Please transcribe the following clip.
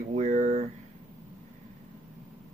We're